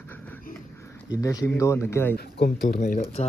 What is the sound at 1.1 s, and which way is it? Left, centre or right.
Speech, centre.